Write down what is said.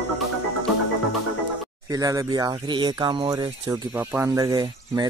फिलहाल अभी आखिरी एक काम और है जो कि पापा अंदर गए, मैं।